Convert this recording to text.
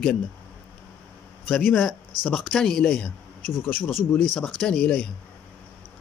الجنة، فبما سبقتني إليها. شوفوا الرسول بيقول إيه، سبقتني إليها.